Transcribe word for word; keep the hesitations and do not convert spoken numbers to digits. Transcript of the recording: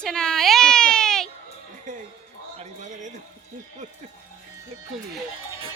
না এই। এক্ষুনি।